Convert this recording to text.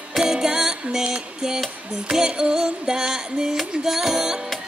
때가 내게 온다는 것.